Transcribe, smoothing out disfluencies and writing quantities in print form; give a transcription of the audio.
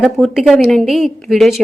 పూర్తిగా వినండి. వీడియో.